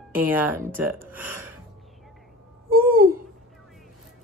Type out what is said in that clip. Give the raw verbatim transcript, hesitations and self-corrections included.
And ooh,